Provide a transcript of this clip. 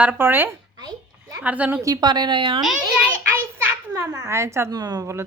তারপরে আর যেন কি পারে রায়ান? আই চাঁদ মামা। আয় চাঁদ মামা বলে।